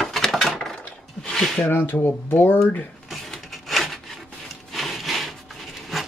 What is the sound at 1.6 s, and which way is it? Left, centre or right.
Speech, left.